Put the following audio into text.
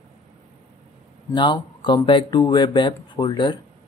Now come back to web app folder.